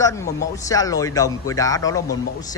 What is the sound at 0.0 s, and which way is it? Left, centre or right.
Speech, centre.